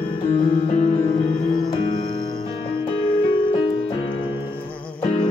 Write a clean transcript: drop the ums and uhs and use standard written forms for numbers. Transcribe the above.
(no speech)